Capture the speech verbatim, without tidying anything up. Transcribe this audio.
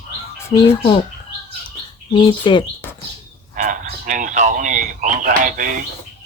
มีหก มีเจ็ด อ่าหนึ่งสองนี่ผมก็ให้ไป